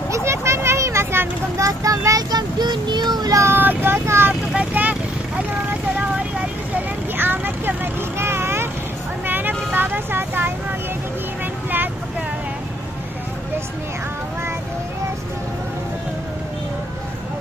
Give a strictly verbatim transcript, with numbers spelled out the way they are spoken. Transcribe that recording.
बिस्मिल्लाहिर्रहमानिर्रहीम। अस्सलाम वालेकुम दोस्तों, welcome to new vlog. दोस्तों आपको पता है हज़रत मोहम्मद सल्लल्लाहु अलैहि वसल्लम की आमद का मदीना है और मैंने अपने बाबा साथ आई हूँ और ये देखिए मैंने फ्लैग पकड़ा है जश्न आमद रसूल।